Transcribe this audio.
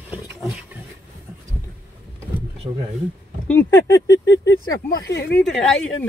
Kijk, achter. Zo rijden? Nee, zo mag je niet rijden.